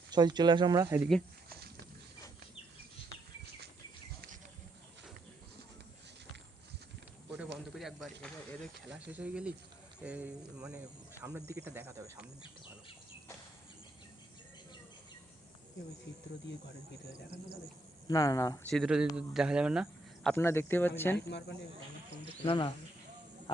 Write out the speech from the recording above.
সবাই চলে আসো আমরা এদিকে। ওটা বন্ধ করে একবার এদের খেলা শেষ হয়ে গেলি এই মানে সামনের দিকেটা দেখাতে হবে, সামনের দিকটা ভালো। ওই চিত্র দিয়ে ঘরের ভিতরে দেখানো যাবে? না না না, চিত্র দেখা যাবে না, আপনারা দেখতে পাচ্ছেন। না না।